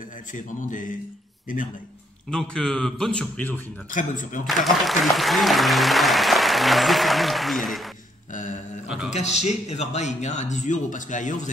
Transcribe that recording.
Elle fait vraiment des merveilles. Donc, bonne surprise au final. Très bonne surprise. En tout cas, rapport qualité-prix, les yeux fermés, vous pouvez y aller. En tout cas, chez Everbuying, hein, à 18 euros, parce qu'ailleurs, vous